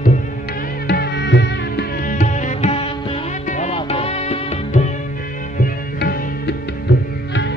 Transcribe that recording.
क्या बात है।